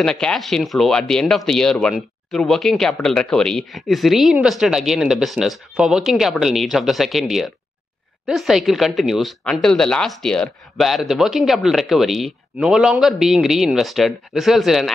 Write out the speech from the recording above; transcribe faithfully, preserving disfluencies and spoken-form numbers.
In a cash inflow at the end of the year one through working capital recovery is reinvested again in the business for working capital needs of the second year. This cycle continues until the last year, where the working capital recovery no longer being reinvested results in an